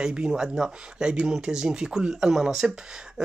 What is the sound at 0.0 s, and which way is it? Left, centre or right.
Speech, right.